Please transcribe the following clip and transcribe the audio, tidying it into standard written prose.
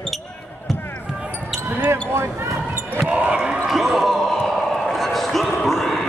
Good hit, boy. Bobby Johar hits the three.